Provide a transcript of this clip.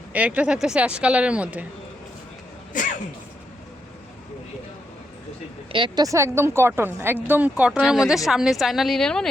একটা থাকতেছে অ্যাশ কালারের মধ্যে। একটা আছে একদম কটন, একদম কটনের মধ্যে, সামনে চায়না লিলেন, মানে।